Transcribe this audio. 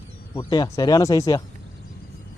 விட்டியா, சரியான சைஸியா.